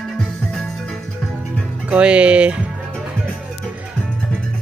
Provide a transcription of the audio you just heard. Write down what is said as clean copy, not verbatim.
Ko e.